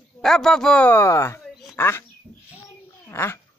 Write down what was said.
ଏ Pappu, ଆ, ଆ।